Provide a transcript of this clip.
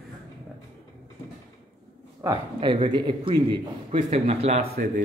E quindi questa è una classe.